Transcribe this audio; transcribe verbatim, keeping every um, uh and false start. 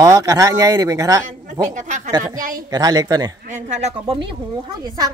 อ๋อกระทะใหญ่นี่เป็นกระทะ แม่นมันเป็นกระทะขนาดใหญ่ กระทะเล็กตัวนี้ แม่นค่ะแล้วก็บ่มีหูเฮาสิสั่ง